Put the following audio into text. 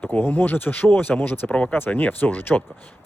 Такого, може, це щось, а може, це провокація. Ні, все вже чітко.